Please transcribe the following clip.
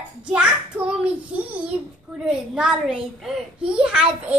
Jack told me his scooter is not a razor. He has a